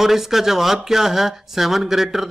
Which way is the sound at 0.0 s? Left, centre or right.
Centre.